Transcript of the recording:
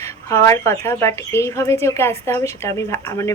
হওয়ার কথা, বাট এইভাবে যে ওকে আসতে হবে সেটা আমি মানে।